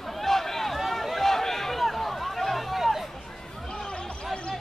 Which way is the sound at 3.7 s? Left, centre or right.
Left.